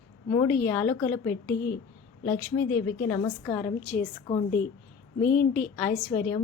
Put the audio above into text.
3 యాలకులు పెట్టి లక్ష్మీదేవికి నమస్కారం చేసుకోండి. మీ ఇంటి ఐశ్వర్యం.